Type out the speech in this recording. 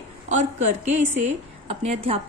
और करके इसे अपने अध्यापक।